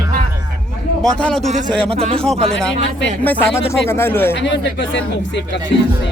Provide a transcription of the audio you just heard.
บอถ้าเราดูเฉยๆอะมันจะไม่เข้ากันเลยนะ ไม่สามารถจะเข้ากันได้เลย อันนี้มันเป็นเปอร์เซ็นต์60กับ40